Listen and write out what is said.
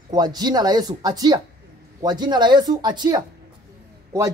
Kwa jina la Yesu achia. Kwa jina la Yesu achia. Kwa